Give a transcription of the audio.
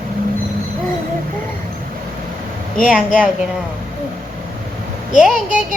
ஏன் அங்கே வைக்கணும்? ஏன் இங்கே?